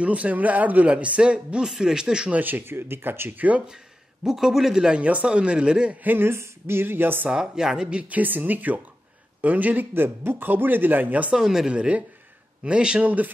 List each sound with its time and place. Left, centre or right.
0.0 s a man's voice: right
2.3 s a man's voice: right
4.2 s speech: centre
5.0 s a man's voice: right
6.0 s speech: right
6.3 s speech: right
7.2 s speech: centre
8.1 s a man's voice: right
11.3 s speech: centre
11.7 s a man's voice: right